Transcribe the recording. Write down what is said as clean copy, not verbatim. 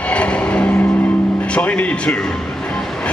Tiny Toon.